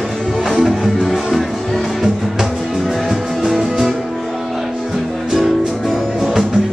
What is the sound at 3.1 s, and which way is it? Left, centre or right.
Music, centre.